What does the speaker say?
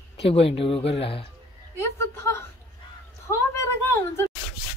के गइन्टो गरिरह? यस्तो थपेर कहाँ हुन्छ?